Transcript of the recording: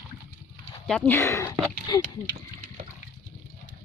จับเนี่ย